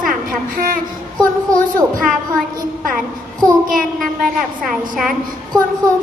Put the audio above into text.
3/5 คุณครูสุภาพรอินปัน ครูแกนนำระดับสายชั้น คุณครู